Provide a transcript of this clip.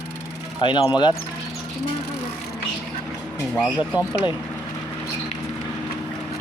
Kaya na kumagat? Kumakagat. Kumagat naman pala eh.